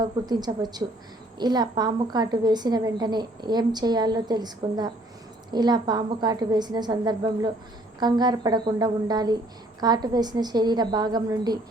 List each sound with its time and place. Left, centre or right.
0.0 s a woman's voice: centre